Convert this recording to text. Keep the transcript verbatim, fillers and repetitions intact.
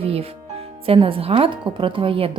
Це на згадку про твоє.